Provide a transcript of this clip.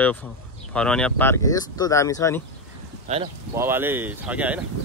यो Farwaniya park यस्तो दामी छ नि हैन, बबालै छ क्या हैन।